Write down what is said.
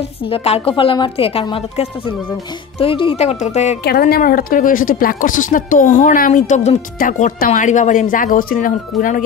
ছিল কার কপালে মারতে কার মাথাত কেস্তা ছিল। তো এইটু ইটা করতে করতে কেটা জানি আমার হঠাৎ করে কইছে তুই প্লাক করছিস না, তখন আমি তো একদম কিতা করতাম আড়ি বাবারি আমি জাগা হচ্ছি না। এখন কুড়ানো।